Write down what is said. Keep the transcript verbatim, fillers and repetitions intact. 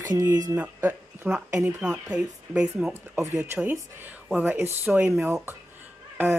Can use milk, uh, plant, any plant-based milk of your choice, whether it's soy milk, um,